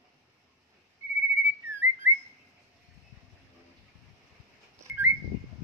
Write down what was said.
(no speech)